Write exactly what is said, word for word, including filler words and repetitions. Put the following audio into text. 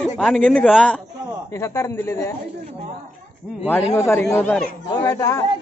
వానికి ఎందుకు? సత్తారని తెలియదే. వాడు ఇంకోసారి ఇంకోసారి.